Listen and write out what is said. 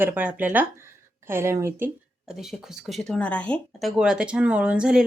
शंकरपाळ्या आपल्याला खायला मिळतील. अतिशय खुसखुशीत होणार आहे. आता गोळा तर छान मळून झालेला.